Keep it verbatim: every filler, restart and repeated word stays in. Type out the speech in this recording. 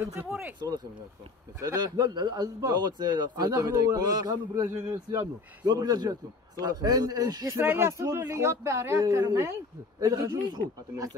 ציבורי. אסור לכם להיות פה, בסדר? לא, אז מה? לא רוצה להפעיל יותר מדי כוח. אנחנו קמנו בגלל שסיימנו, לא בגלל שאתם. אסור לכם להיות פה. ישראלי אסור לו להיות בערי הכרמל? אין לך שום זכות. אתם נמצאים.